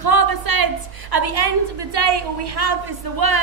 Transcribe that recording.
Carver said, at the end of the day, all we have is the word.